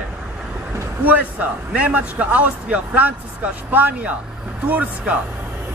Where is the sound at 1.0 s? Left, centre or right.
Right.